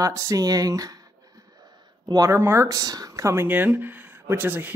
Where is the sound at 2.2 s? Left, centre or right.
Right.